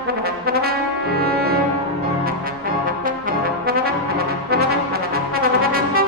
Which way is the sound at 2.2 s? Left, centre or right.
Right.